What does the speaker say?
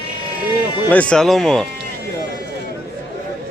الله يسهل الأمور.